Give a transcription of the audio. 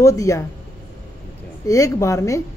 दिया। एक बार में।